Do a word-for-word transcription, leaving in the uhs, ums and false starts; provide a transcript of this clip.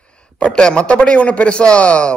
But மற்றபடி ஒன்றும் பெருசாக.